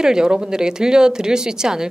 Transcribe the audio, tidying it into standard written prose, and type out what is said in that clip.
여러분들에게 들려드릴 수 있지 않을까.